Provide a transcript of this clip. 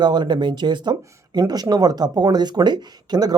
కావాలంటే మేము చేస్తాం. ఇంట్రెస్ట్ ఉన్న వాళ్ళు తప్పకుండా తీసుకోండి. కింద.